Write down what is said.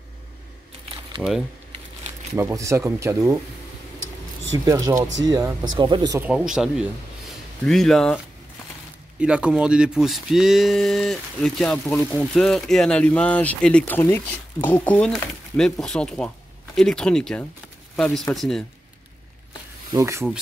Ouais. Il m'a apporté ça comme cadeau. Super gentil, hein, parce qu'en fait le 103 rouge, c'est à lui. Hein. Lui, il a commandé des pose-pieds, le câble pour le compteur et un allumage électronique, gros cône, mais pour 103. Électronique, hein, pas vis patinée. Donc il faut.